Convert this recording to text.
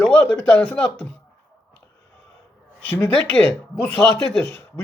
Var da bir tanesini attım. Şimdi de ki bu sahtedir. Bu